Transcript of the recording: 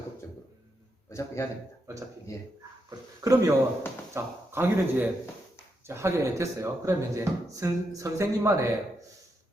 적극적으로. 어차피 해야 됩니다. 어차피. 예. 그러면 자, 강의를 이제 하게 됐어요. 그러면 이제 선생님만의